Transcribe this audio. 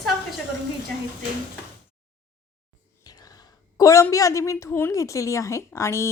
साफ कशा करून घ्यायच्या आहेत ते. कोळंबी आधी मी धुवून घेतलेली आहे आणि.